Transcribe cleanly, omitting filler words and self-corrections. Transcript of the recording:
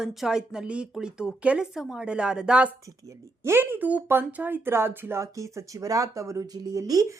ಪಂಚಾಯತ್ನಲ್ಲಿ ಕುಳಿತು ಕೆಲಸ ಮಾಡಲಾರದ ಸ್ಥಿತಿಯಲ್ಲಿ. ಏನಿದು ಪಂಚಾಯತ್ ರಾಜ್ ಇಲಾಖೆ ಸಚಿವರ ತವರು ಜಿಲ್ಲೆಯಲ್ಲಿ?